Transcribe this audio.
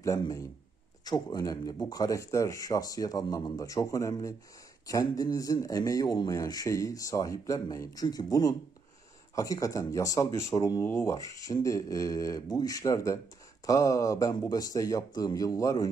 Sahiplenmeyin. Çok önemli. Bu karakter, şahsiyet anlamında çok önemli. Kendinizin emeği olmayan şeyi sahiplenmeyin. Çünkü bunun hakikaten yasal bir sorumluluğu var. Şimdi bu işlerde ta ben bu besteyi yaptığım yıllar önce